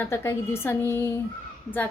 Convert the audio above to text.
आता काही दिवसांनी.